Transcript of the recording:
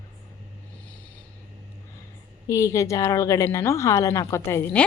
ಈಗ ಜಾರೊಳಗಡೆ ನಾನು ಹಾಲನ್ನು ಹಾಕೋತಾ ಇದ್ದೀನಿ.